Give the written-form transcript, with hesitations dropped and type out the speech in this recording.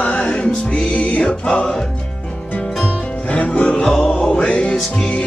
Be apart, and we'll always keep.